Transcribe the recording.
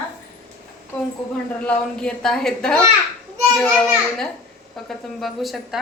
कुंकू भंडार लावून घेत आहेत देवावरून. बघा, तुम्ही बघू शकता.